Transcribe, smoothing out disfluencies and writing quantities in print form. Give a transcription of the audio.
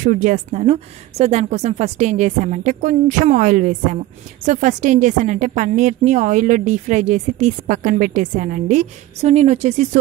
Shoot చేస్తున్నాను. So దానికోసం first ఏం చేసామంటే కొంచెం ఆయిల్ వేసాము. సో ఫస్ట్ ఏం చేశానంటే పన్నీర్ని ఆయిల్లో డీప్ ఫ్రై చేసి తీసి పక్కన పెట్టేసానండి. సో నేను వచ్చేసి.